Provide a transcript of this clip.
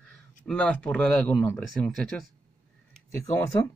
Nada más por dar algún nombre, ¿sí, muchachos? ¿Que cómo son?